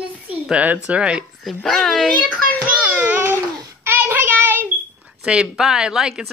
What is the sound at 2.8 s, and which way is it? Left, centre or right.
Babbling, centre.